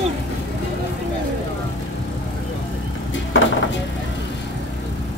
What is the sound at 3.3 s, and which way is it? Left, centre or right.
Music, left.